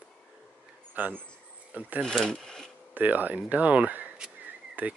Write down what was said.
And then when they are in down, they